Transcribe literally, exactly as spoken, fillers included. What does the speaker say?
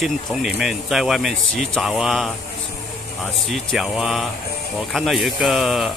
进桶里面，在外面洗澡啊，啊洗脚啊。我看到有一个。